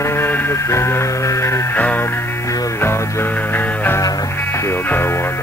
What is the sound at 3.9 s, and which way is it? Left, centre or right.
Music, left.